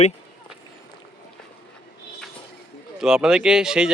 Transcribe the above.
তো আপনাদেরকে সেই।